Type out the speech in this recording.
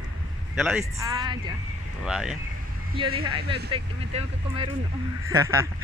¿Ya la viste? Ah, ya. Vaya. Yo dije, ay, me tengo que comer uno.